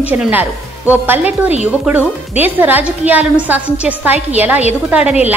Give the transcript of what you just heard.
చూపించనున్నారు. ఓ పల్లెటూరి యువకుడు దేశ రాజకీయాలను శాసించే స్థాయికి ఎలా ఎదుగుతాడనే.